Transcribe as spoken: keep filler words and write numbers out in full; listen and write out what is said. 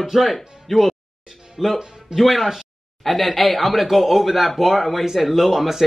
Drake, you a bitch. Look, you ain't on shit. And then, hey, I'm gonna go over that bar, and when he said Lil, I'm gonna say.